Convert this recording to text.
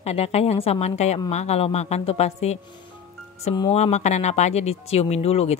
Adakah yang samaan kayak emak kalau makan tuh pasti semua makanan apa aja diciumin dulu gitu.